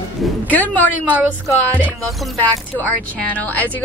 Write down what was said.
Good morning, Marble Squad, and welcome back to our channel. As you